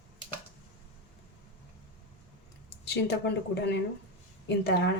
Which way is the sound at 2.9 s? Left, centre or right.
Left.